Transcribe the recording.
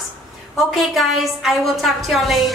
Okay guys, I will talk to y'all later.